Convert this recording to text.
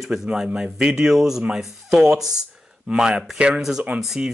With my videos, my thoughts, my appearances on TV.